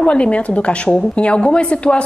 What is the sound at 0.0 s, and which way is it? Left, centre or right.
A woman's voice, left.